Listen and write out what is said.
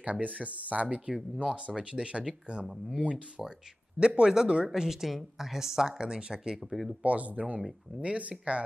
Cabeça que você sabe que, nossa, vai te deixar de cama, muito forte. Depois da dor, a gente tem a ressaca da enxaqueca, o período pós-drômico. Nesse caso,